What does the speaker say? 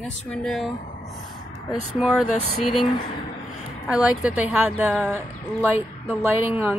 This window, there's more of the seating. I like that they had the lighting on.